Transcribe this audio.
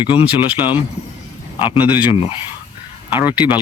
আলাইকুম, চলে আসলাম আপনাদের জন্য আরও একটি।